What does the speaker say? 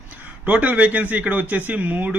Total vacancy ఇక్కడ వచ్చేసి మూడు.